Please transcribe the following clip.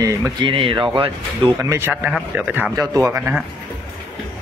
เมื่อกี้นี่เราก็ดูกันไม่ชัดนะครับ เดี๋ยวไปถามเจ้าตัวกันนะฮะ